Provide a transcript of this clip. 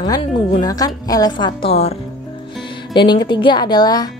Menggunakan elevator. Dan yang ketiga adalah